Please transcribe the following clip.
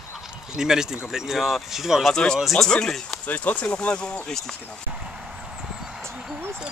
Ich nehme ja nicht den kompletten Clip. Ja, Sieht aber soll ich trotzdem, wirklich. Soll ich trotzdem nochmal so? Richtig, genau. Die Hose.